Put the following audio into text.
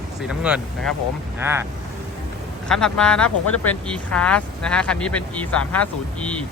สีน้ำเงินนะครับผม คันถัดมานะผมก็จะเป็น E-Class นะฮะ คันนี้เป็น E 3 5 0 E.